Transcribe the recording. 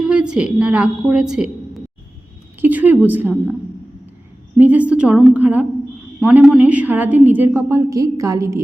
হয়েছে না রাগ করেছে, কিছুই বুঝলাম না। মেজাজ তো চরম খারাপ। মনে মনে সারাদিন নিজের কপালকে গালি দিয়ে।